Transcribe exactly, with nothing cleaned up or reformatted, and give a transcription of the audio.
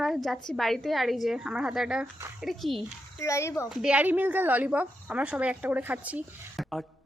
আমরা যাচ্ছি বাড়িতে। আর এই যে আমার হাতে একটা, এটা কি? ললিপপ। ডেয়ারি মিল্কের ললিপপ, আমরা সবাই একটা করে খাচ্ছি।